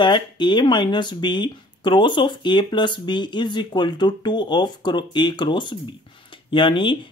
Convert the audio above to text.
That A minus B cross of A plus B is equal to 2 of A cross B, यानी।